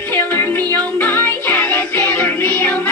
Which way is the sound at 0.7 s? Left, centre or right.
Left.